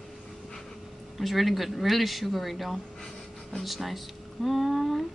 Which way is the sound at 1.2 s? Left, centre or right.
Centre.